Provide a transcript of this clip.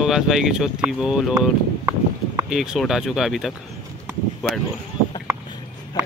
वकास भाई की चौथी बॉल और एक शॉट आ चुका है अभी तक, वाइड बॉल।